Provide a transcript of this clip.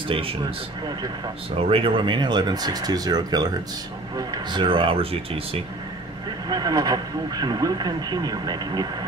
Stations. So Radio Romania, 11620 kilohertz, 0 hours UTC. This rhythm of absorption will continue, making it.